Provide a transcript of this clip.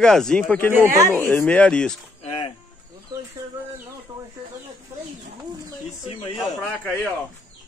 Devagarzinho, porque ele não ele é meio arisco. É. Não tô enxergando ele não, tô enxergando é três luzes, mas em cima aí, ó. A placa aí, ó.